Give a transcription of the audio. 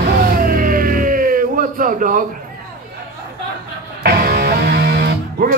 Hey, what's up, dog? We're gonna